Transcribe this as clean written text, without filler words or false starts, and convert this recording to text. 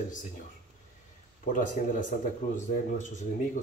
El Señor. Por la señal de la Santa Cruz de nuestros enemigos.